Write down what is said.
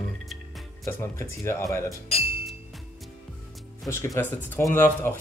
Dass man präzise arbeitet. Frisch gepresster Zitronensaft, auch